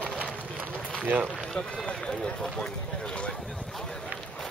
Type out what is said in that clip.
Yeah. I'm gonna put one kind of like this together.